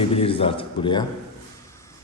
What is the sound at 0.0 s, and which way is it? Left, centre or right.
Speech, centre.